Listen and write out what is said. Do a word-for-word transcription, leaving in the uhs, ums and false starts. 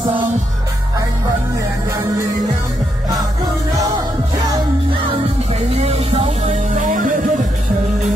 Anh vẫn nhẹ nhàng nhìn em, ta cứ nhớ trăm năm tình yêu sống.